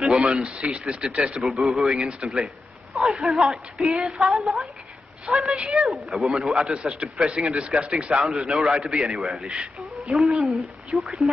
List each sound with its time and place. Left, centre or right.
0.0 s a man's voice: centre
6.7 s a man's voice: centre
8.1 s a woman's voice: centre